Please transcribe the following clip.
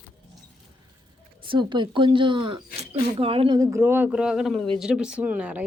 So இப்போ கொஞ்சம் நம்ம கார்டன் வந்து க்ரோ ஆக க்ரோ ஆக நம்மளுக்கு வெஜிடபிள்ஸும் நிறைய.